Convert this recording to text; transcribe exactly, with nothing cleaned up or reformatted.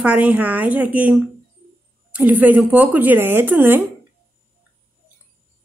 Fahrenheit, aqui ele fez um pouco direto, né?